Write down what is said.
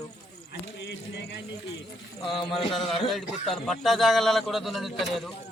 మన తర్వాత అరగ ఇడిపిస్తారు. పట్టా జాగాలలో కూడా దున్ననిస్తలేరు.